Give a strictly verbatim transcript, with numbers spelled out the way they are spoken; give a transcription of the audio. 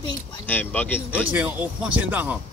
哎，无要紧。而且我发现到哈。